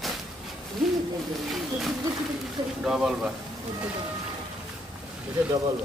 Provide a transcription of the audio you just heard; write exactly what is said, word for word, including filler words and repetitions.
Double बा। Double.